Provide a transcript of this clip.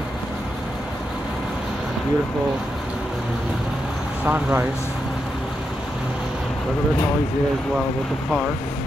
Beautiful sunrise. A little bit noisy as well with the cars.